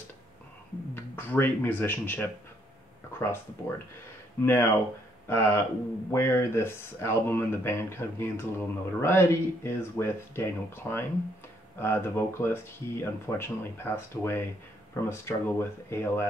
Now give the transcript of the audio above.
Great musicianship across the board. Now, where this album and the band kind of gains a little notoriety is with Daniel Klein, the vocalist. He unfortunately passed away from a struggle with ALS.